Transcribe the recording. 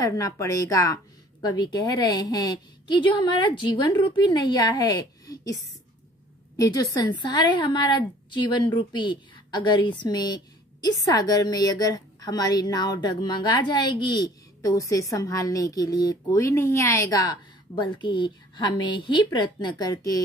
करना पड़ेगा। कवि कह रहे हैं कि जो हमारा जीवन रूपी नैया है, ये जो संसार है हमारा जीवन रूपी, अगर इसमें, इस सागर में अगर हमारी नाव डगमगा जाएगी तो उसे संभालने के लिए कोई नहीं आएगा, बल्कि हमें ही प्रयत्न करके।